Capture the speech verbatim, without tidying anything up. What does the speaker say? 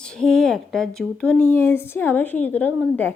সে একটা জুতো নিয়ে এসেছে, আবার সেই জুতোটা তোমাদের।